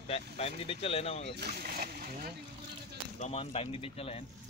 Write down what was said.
বাইম দি বেচে লেন আমার কাছে। দমান বাইম দি বেচে লেন।